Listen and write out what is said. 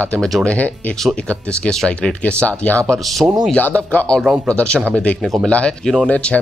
खाते में जोड़े हैं 131 के स्ट्राइक रेट के साथ। यहां पर सोनू यादव का ऑलराउंड प्रदर्शन हमें देखने को मिला है, जिन्होंने 6